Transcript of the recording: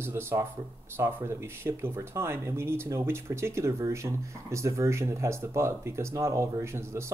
Of the software that we've shipped over time, and we need to know which particular version is the version that has the bug, because not all versions of the